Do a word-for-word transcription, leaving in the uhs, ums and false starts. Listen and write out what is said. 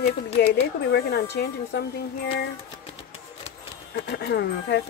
They could be, yeah, they could be working on changing something here. Okay,